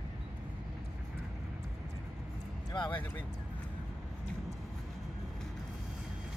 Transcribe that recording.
Cuma, where's the bin?